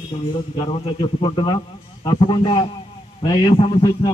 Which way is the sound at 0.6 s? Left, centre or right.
Centre.